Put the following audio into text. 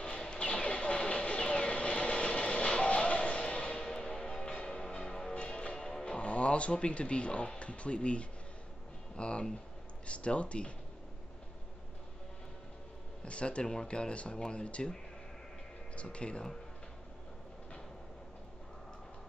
Oh, I was hoping to be all completely stealthy. Guess that didn't work out as I wanted it to. It's okay though.